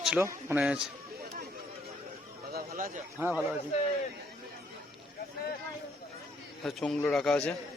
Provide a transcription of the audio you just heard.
ছিল মানে। হ্যাঁ, ভালো আছি। হ্যাঁ, চোঙগুলো রাখা আছে।